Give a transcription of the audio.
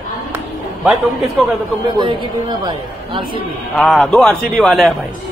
भाई तुम किसको करते हो? तुम भी बोलो। एक ही टीम है भाई, आरसीबी। हाँ, दो आरसीबी वाले हैं भाई।